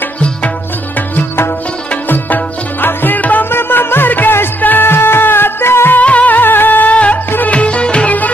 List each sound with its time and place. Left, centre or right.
2.0 s music: left
3.4 s music: left
4.8 s music: left
5.9 s music: left
7.5 s music: left